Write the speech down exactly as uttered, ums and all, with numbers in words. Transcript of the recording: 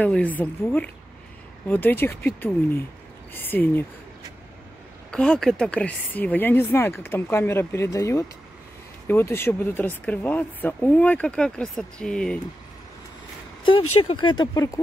Целый забор вот этих петуний синих. Как это красиво. Я не знаю, как там камера передает. И вот еще будут раскрываться. Ой, какая красотень. Это вообще какая-то парковка.